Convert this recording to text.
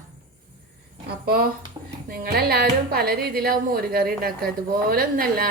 അപ്പോൾ നിങ്ങളെല്ലാവരും പല രീതിയിലാവും മോരുകറി ഉണ്ടാക്കുക, ഇതുപോലെ ഒന്നല്ല.